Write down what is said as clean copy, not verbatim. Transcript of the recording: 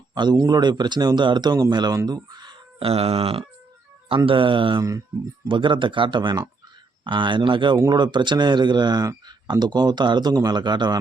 அது உங்களுடைய பிரச்சனையை வந்து அடுத்தவங்க மேலே வந்து அந்த வக்கரத்தை காட்ட வேணாம். என்னன்னாக்கா உங்களோட பிரச்சனை இருக்கிற அந்த கோபத்தை அடுத்தவங்க மேலே காட்ட வேணாம்.